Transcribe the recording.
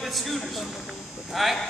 With scooters. All right?